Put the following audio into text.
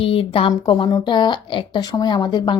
দাম কমানোটা একটা সময় আমাদের।